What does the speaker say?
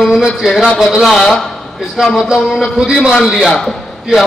उन्होंने चेहरा बदला, इसका मतलब उन्होंने खुद ही मान लिया कि।